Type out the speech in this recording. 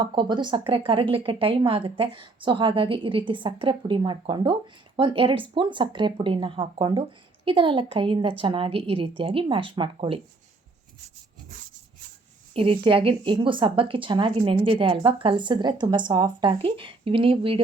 ಹಾಕ್ಕೋಬೋದು, ಸಕ್ಕರೆ ಕರಗಲಿಕ್ಕೆ ಟೈಮ್ ಆಗುತ್ತೆ. ಸೊ ಹಾಗಾಗಿ ಈ ರೀತಿ ಸಕ್ಕರೆ ಪುಡಿ ಮಾಡಿಕೊಂಡು ಒಂದು 2 ಸ್ಪೂನ್ ಸಕ್ಕರೆ ಪುಡಿನ ಹಾಕ್ಕೊಂಡು ಇದನ್ನೆಲ್ಲ ಕೈಯಿಂದ ಚೆನ್ನಾಗಿ ಈ ರೀತಿಯಾಗಿ ಮ್ಯಾಶ್ ಮಾಡ್ಕೊಳ್ಳಿ. ಈ ರೀತಿಯಾಗಿ ಹೆಂಗು ಸಬ್ಬಕ್ಕಿ ಚೆನ್ನಾಗಿ ನೆಂದಿದೆ ಅಲ್ವಾ, ಕಲಸಿದ್ರೆ ತುಂಬ ಸಾಫ್ಟಾಗಿ. ನೀವು ವಿಡಿಯೋ.